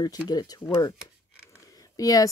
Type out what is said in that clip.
To get it to work. But yeah,